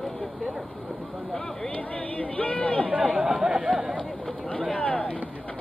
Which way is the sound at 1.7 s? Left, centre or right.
Left.